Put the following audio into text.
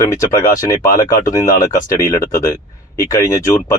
ശ്രമിച്ച പ്രകാശിനെ പാലക്കാട്ടു നിന്നാണ് കസ്റ്റഡിയിലെടുത്തത്. ഇക്കഴിഞ്ഞ ജൂൺ